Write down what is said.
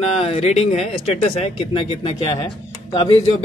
Reading है, status है, कितना कितना क्या है। तो अभी जो।